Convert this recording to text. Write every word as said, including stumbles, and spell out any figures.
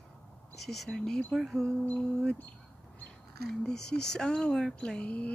This is our neighborhood. And this is our place.